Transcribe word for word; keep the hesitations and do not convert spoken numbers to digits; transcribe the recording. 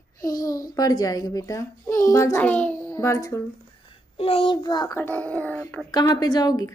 नहीं। पड़ जाएगा बेटा। नहीं बाल छोड़ो, बाल छोड़ो। नहीं पकड़ेगा। कहाँ पे जाओगी?